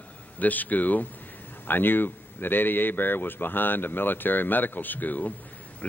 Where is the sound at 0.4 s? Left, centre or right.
Left.